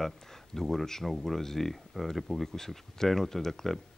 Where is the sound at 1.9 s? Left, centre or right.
Centre.